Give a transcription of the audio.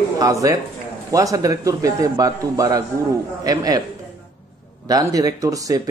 HZ, Kuasa Direktur PT Batu Bara Guru MF, dan Direktur CV.